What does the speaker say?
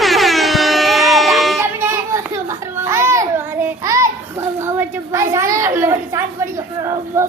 શાંત પડી જાઓ.